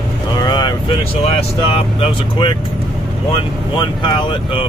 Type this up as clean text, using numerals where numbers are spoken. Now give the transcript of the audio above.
All right, we finished the last stop. That was a quick one pallet of